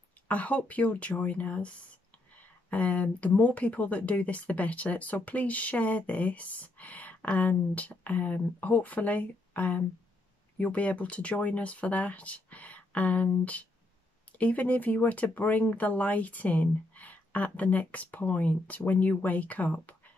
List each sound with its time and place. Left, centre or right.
0.3 s speech: left
2.7 s speech: left